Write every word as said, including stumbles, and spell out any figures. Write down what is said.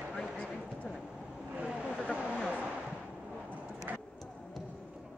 Oni, oni, oni, to tak podniosą.